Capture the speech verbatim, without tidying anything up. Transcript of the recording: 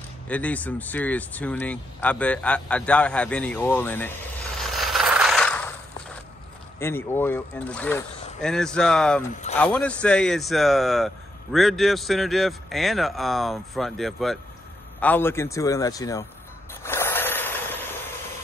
It needs some serious tuning. I bet, I, I doubt I have any oil in it. Any oil in the diff. And it's, um, I wanna say it's a rear diff, center diff, and a um, front diff, but I'll look into it and let you know.